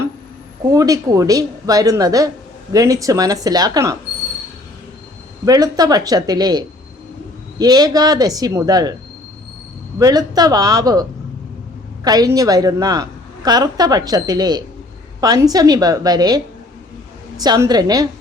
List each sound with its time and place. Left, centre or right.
0.7 s a woman's voice: centre
5.5 s a woman's voice: centre
10.0 s a woman's voice: centre
12.0 s a woman's voice: centre